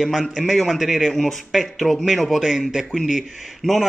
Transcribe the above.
È meglio mantenere uno spettro meno potente, quindi non